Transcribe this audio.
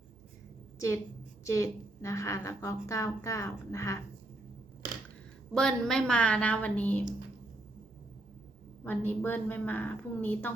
77นะคะ แล้วก็ 99 นะคะ เบิ้ลไม่มานะวันนี้ วันนี้เบิ้ลไม่มา พรุ่งนี้ต้อง